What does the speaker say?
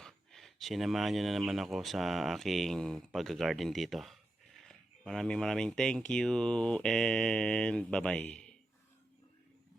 Sinamahan nyo na naman ako sa aking pag-garden dito. Maraming maraming thank you and bye-bye.